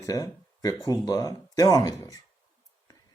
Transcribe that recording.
Ve kulluğa devam ediyor.